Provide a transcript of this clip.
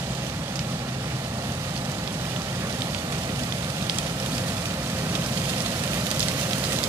(no speech)